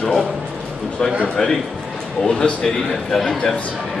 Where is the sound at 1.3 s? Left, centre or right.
Centre.